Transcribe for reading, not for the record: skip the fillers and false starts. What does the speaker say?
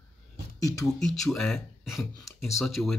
It will eat you in such a way.